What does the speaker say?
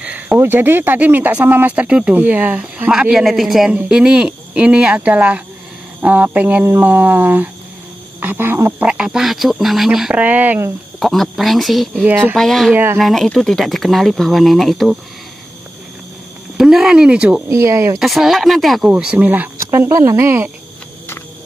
Oh, jadi tadi minta sama Master Dudung. Iya. Maaf ya netizen, ini adalah pengen apa, ngeprek apa, Cuk, namanya? Ngeprank. Kok ngeprank sih? Iya. Supaya nenek itu tidak dikenali bahwa nenek itu beneran ini, Cuk. Iya, ya. Keselak nanti aku, bismillah. Pelan-pelan lah, Nek.